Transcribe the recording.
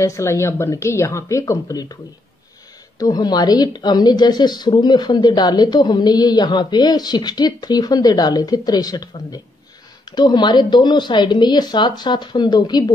सिलाइयां बन के यहाँ पे कंप्लीट हुई। तो हमने जैसे शुरू में फंदे डाले तो हमने ये यहाँ पे 63 फंदे डाले थे, 63 फंदे। तो हमारे दोनों साइड में ये 7-7 फंदों की।